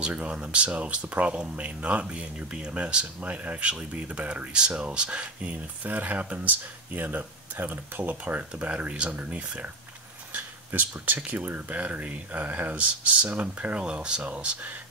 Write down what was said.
Are gone themselves, the problem may not be in your BMS. It might actually be the battery cells. And if that happens, you end up having to pull apart the batteries underneath there. This particular battery has 7 parallel cells.